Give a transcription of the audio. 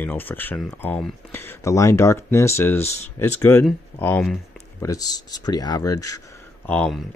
No friction. The line darkness it's good, but it's pretty average.